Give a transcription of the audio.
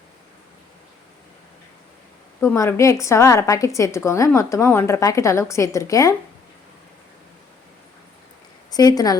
இப்போ மறுபடியும் எக்ஸ்ட்ராவாக அரை பாக்கெட் சேர்த்துக்கோங்க. மொத்தமாக 1.5 பாக்கெட் அளவுக்கு சேர்த்துருக்கேன். சேர்த்து நல்லா